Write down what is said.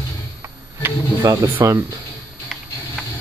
Without the front.